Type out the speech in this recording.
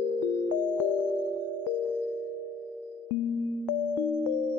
(no speech)